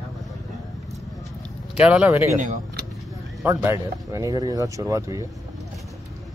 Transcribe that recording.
क्या डाला? Vinegar. Not bad यार, विनेगर के साथ शुरुआत हुई है।